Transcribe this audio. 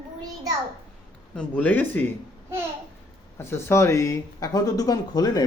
ভুলে দাও। ভুলে গেছি? হ্যাঁ। আচ্ছা সরি, এখন তো দোকান খোলে নাই।